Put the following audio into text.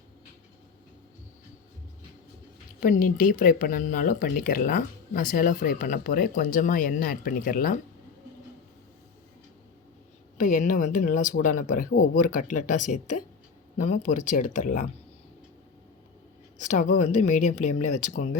இப்போ நீ deep fry பண்ணணுன்னாலும் பண்ணிக்கிறலாம். நான் சேலோ ஃப்ரை பண்ண போகிறேன். கொஞ்சமாக எண்ணெய் ஆட் பண்ணிக்கிறலாம். இப்போ எண்ணெய் வந்து நல்லா சூடான பிறகு ஒவ்வொரு கட்லெட்டாக சேர்த்து நம்ம பொரித்து எடுத்துடலாம். ஸ்டவ்வை வந்து மீடியம் ஃப்ளேமில் வச்சுக்கோங்க.